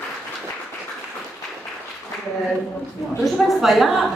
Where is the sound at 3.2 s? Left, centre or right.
Centre.